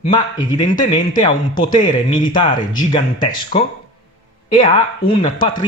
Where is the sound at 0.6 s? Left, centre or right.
Left.